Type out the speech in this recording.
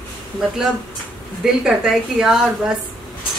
मतलब दिल करता है कि यार बस।